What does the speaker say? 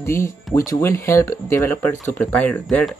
Which will help developers to prepare their